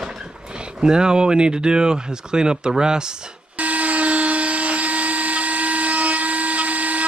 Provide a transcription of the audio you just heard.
Now what we need to do is clean up the rest.